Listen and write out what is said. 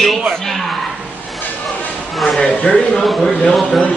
Like a dirty, no good little Billy.